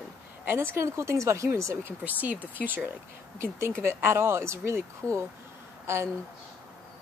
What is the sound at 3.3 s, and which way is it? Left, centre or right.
Speech, right.